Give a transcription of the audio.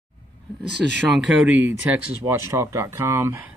This is Sean Cody, TexasWatchTalk.com.